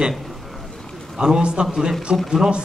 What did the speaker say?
アロースタットでトップの。